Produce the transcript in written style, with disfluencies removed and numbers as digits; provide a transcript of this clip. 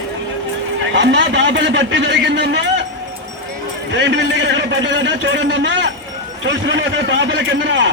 అమ్మా పాపలు పట్టి దొరికిందమ్మా. జైంట్ వీల్ దగ్గర ఎక్కడ పడ్డదట చూడండి అమ్మా. చూసుకుని ఒకసారి పాపల కిందన.